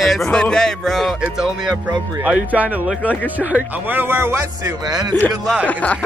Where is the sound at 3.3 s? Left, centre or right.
Right.